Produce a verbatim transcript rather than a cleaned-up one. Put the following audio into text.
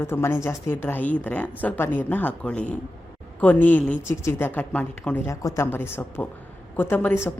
ತುಂಬಾ ಜಾಸ್ತಿ ಡ್ರೈ ಇದ್ದರೆ ಸ್ವಲ್ಪ ನೀರನ್ನ ಹಾಕ್ಕೊಳ್ಳಿ. ಕೊನೆಯಲ್ಲಿ ಚಿಕ್ಕ ಚಿಕ್ಕದಾಗಿ ಕಟ್ ಮಾಡಿ ಇಟ್ಕೊಂಡಿರೋ ಕೊತ್ತಂಬರಿ ಸೊಪ್ಪು. ಕೊತ್ತಂಬರಿ ಸೊಪ್ಪು.